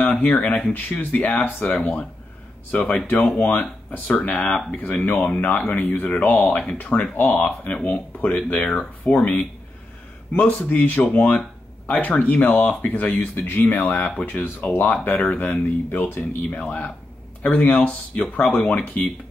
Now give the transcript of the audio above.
Down here, and I can choose the apps that I want. So if I don't want a certain app because I know I'm not going to use it at all, I can turn it off and it won't put it there for me. Most of these you'll want. I turn email off because I use the Gmail app, which is a lot better than the built-in email app. Everything else you'll probably want to keep.